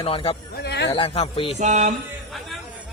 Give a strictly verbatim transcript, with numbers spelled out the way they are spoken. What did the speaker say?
นอนครับแต่ล่างข้ามฟรี สาม